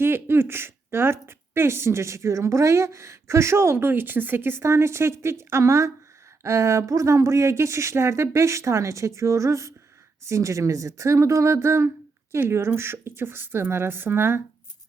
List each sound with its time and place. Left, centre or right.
0.0 s speech: right